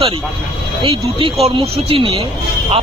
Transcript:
তারিখ এই দুটি কর্মসূচি নিয়ে।